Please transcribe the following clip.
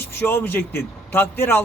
Hiçbir şey olmayacaktın. Takdir.